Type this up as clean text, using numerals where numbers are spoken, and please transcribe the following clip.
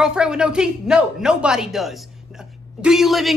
Girlfriend with no teeth? No, nobody does. Do you live in